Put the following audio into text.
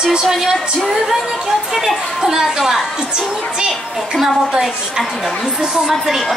中症には十分に気をつけて、この後は一日、熊本駅秋の瑞穂祭り。